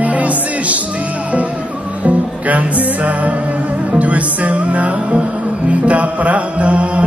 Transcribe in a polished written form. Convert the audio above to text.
Existir, cansado e sem nada pra dar.